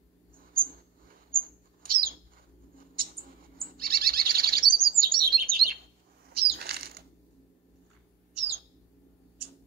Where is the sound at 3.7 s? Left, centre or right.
Right.